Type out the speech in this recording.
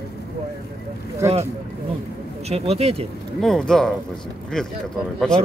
Какие? Ну, вот эти? Ну да, вот эти клетки, которые почем?